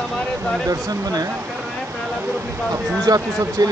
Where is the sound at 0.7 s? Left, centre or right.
Right.